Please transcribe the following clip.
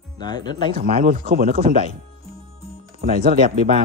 Đấy, đánh thoải mái luôn, không phải nó cấp thêm đẩy. Con này rất là đẹp, B3.